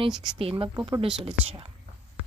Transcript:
16, magpo-produce ulit siya.